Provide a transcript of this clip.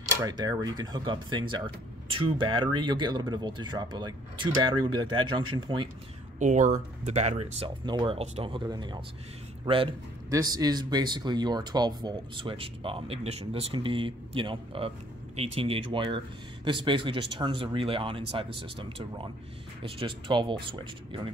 Right there where you can hook up things that are to battery. You'll get a little bit of voltage drop, but like to battery would be like that junction point or the battery itself. Nowhere else. Don't hook up anything else. Red, this is basically your 12 volt switched ignition. This can be, you know, a 18 gauge wire. This basically just turns the relay on inside the system to run. It's just 12 volt switched. You don't need